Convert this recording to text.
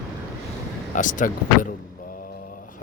আস্তাগফিরুল্লাহ।